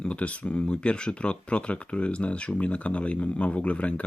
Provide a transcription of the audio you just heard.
Bo to jest mój pierwszy ProTrek, który znalazł się u mnie na kanale i mam w ogóle w rękach.